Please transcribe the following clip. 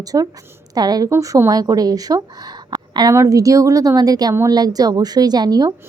বছর, তারা এরকম সময় করে এসো। আর আমার ভিডিওগুলো তোমাদের কেমন লাগছে অবশ্যই জানিও।